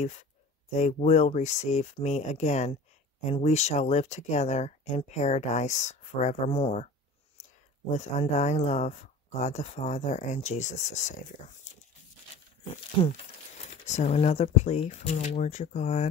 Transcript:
They will receive me again, and we shall live together in paradise forevermore. With undying love, God the Father and Jesus the Savior. So another plea from the Lord your God.